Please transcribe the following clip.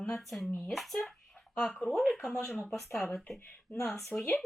На це місце, а кролика можемо поставити на своє.